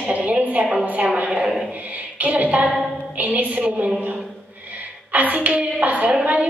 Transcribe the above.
Experiencia cuando sea más grande. Quiero estar en ese momento. Así que pasaron varios